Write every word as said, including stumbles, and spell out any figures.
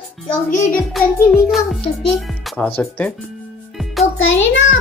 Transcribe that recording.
Chocolate dip करके नहीं खा सकते? खा सकते हैं। तो करें ना।